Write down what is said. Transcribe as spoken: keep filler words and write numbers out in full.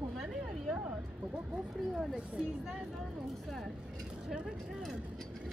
تومنه یا ریال؟ بابا گفت ریاله که. سیزده هزار و نهصد. چرا کم؟